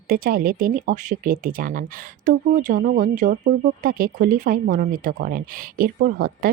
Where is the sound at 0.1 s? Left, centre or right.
Right.